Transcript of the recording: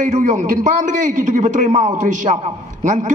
Dewïong, kin bam da kaei kito kiba trei maw trei shyiap? Ngan